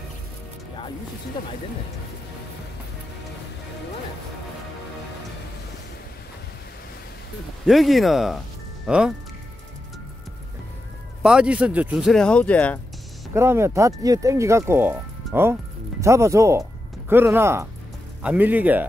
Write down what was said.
야, 유시 진짜 많이 됐네. 여기는, 어? 빠지선 저 준설이 하우제. 그러면 다 이어 땡기 갖고, 어? 잡아줘. 그러나 안 밀리게.